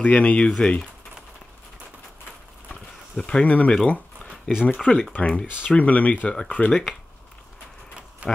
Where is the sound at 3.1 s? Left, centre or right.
Centre.